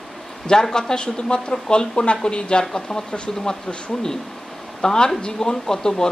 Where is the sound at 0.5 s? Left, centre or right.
Left.